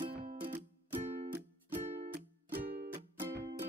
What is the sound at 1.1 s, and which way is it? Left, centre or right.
Music, right.